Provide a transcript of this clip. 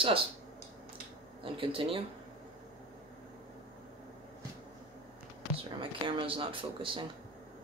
Success. Then continue. Sorry, my camera is not focusing.